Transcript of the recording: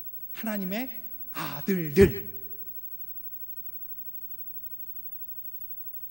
하나님의 아들들.